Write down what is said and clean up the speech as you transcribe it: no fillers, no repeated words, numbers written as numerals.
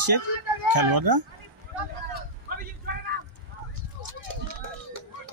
খেলোয়াড়রা।